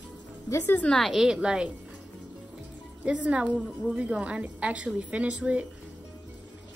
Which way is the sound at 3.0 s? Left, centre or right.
Centre.